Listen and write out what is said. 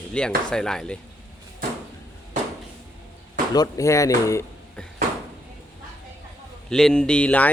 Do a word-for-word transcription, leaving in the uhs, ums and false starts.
เลี้ยงใส่หลายเลย รถแห่นี่ เล่นดีหลาย